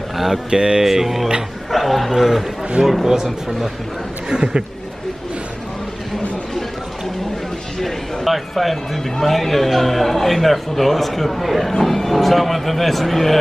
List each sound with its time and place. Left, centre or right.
0.5 s speech: right
0.8 s speech: centre
2.1 s a man's voice: centre
4.3 s speech: right
7.8 s a man's voice: centre